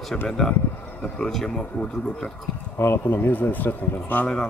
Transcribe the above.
Sebe da prođemo u drugo pretkolo. Hvala puno, Mirza, i sretno. Hvala i vama.